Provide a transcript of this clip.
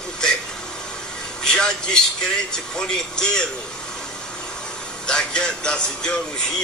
Tempo, já descrente por inteiro das ideologias.